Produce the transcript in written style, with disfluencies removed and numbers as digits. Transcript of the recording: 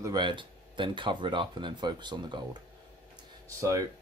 The red, then cover it up and then focus on the gold. So.